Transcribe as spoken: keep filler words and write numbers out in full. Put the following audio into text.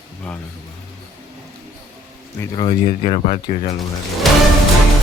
વાહ. મિત્રો, હજી અત્યારે પાતીઓ ચાલુ છે.